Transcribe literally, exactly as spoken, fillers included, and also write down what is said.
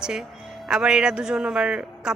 আবার এরা দুজন আবার।